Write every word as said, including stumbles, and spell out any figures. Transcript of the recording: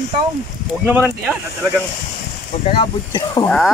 Tong. Huwag naman ang tiyan. At talagang Pagkakabot siya.